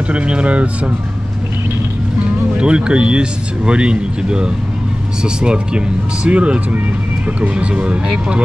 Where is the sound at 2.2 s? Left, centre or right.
Right.